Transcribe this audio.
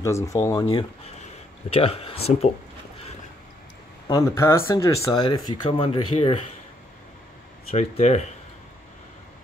It doesn't fall on you. But yeah, simple. On the passenger side, if you come under here, it's right there.